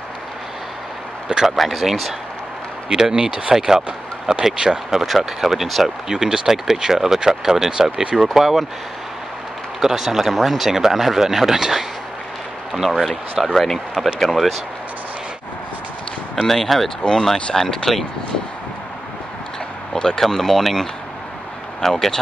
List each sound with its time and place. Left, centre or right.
1.6 s speech: centre
2.9 s speech: centre
6.0 s speech: centre
7.7 s speech: centre
8.2 s speech: centre
9.8 s speech: centre
16.4 s speech: centre
19.9 s a sound: left
20.2 s speech: centre